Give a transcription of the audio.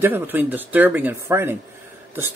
Difference between disturbing and frightening.